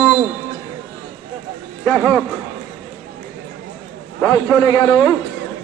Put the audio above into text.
যাই হোক, বল চলে গেল।